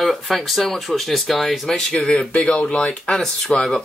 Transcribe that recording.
Thanks so much for watching this, guys. Make sure you give it a big old like and a subscribe up.